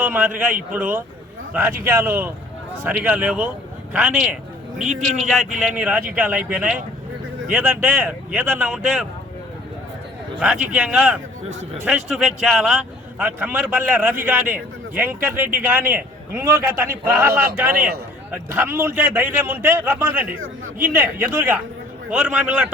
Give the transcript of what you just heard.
మాదిరిగా ఇప్పుడు రాజకీయాలు సరిగా లేవు. కానీ నీతి నిజాయితీ లేని రాజకీయాలు అయిపోయినాయి. ఏదంటే ఏదన్నా ఉంటే రాజకీయంగా face to face చేయాలా. ఆ కమ్మరిపల్లె రవి కానీ, వెంకటరెడ్డి కానీ, ఇంకొక అతని ప్రహ్లాద్ కానీ దమ్ముంటే ధైర్యం ఉంటే రమ్మనండి. ఈయన్నే ఎదురుగా పోరుమామిళ్ళ.